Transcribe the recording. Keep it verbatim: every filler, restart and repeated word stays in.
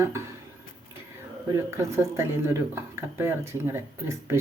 ഒരു ക്രിസ്മസ് തലേന്നൊരു കപ്പയിറച്ചിയും കൂടെ ഒരു സ്പെഷ്യൽ.